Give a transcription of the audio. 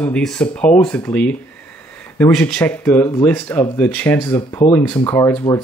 Of these supposedly. Then we should check the list of the chances of pulling some cards where it